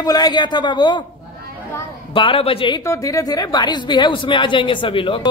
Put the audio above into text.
बुलाया गया था बाबू? 12 बजे ही। तो धीरे धीरे बारिश भी है, उसमें आ जाएंगे सभी लोग।